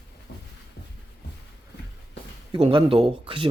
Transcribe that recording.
이 공간도 크지.